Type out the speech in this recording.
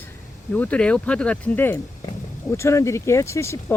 요것도 레오파드 같은데 5,000원 드릴게요. 70번.